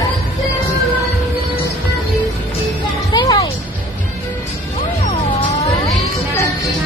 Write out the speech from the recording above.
Say hi.